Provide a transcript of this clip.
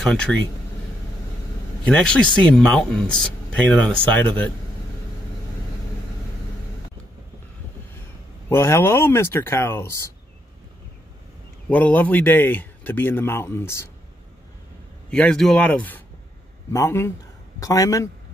Country. You can actually see mountains painted on the side of it. Well, hello, Mr. Coues. What a lovely day to be in the mountains. You guys do a lot of mountain climbing?